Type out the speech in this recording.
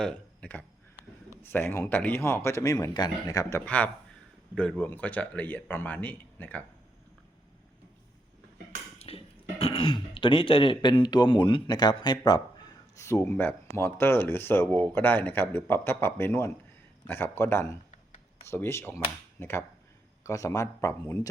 นะครับ แสงของแต่ละยี่ห้อก็จะไม่เหมือนกันนะครับ แต่ภาพโดยรวมก็จะละเอียดประมาณนี้นะครับ ตัวนี้จะเป็นตัวหมุนนะครับ ให้ปรับซูมแบบมอเตอร์หรือ servo ก็ได้นะครับ หรือปรับถ้าปรับ manual นะครับ ก็ดันสวิตช์ออกมานะครับ ก็สามารถปรับหมุน